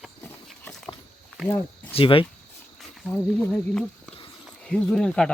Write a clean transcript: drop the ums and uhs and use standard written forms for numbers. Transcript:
জি ভাই। চারিদিকে ভাই কিন্তু খেজুরের কাটা।